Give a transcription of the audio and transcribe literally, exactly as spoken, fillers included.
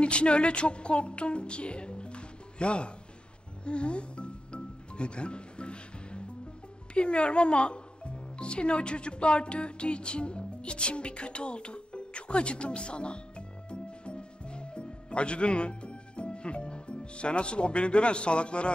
İçin öyle çok korktum ki. Ya. Hı hı. Neden? Bilmiyorum ama seni o çocuklar dövdüğü için içim bir kötü oldu. Çok acıdım sana. Acıdın mı? Hı. Sen asıl o beni döven salaklara.